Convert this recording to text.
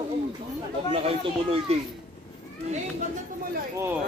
Huwag na kayo tumuloy din. Huwag na tumuloy. Oo.